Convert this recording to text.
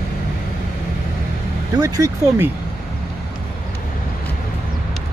Do a trick for me.